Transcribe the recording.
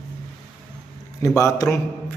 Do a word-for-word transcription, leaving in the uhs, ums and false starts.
ഇനി ബാത്റൂം.